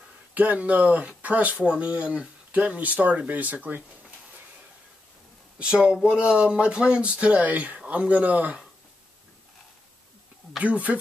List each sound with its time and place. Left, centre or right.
0.3 s speech: right
5.6 s speech: centre
10.6 s speech: right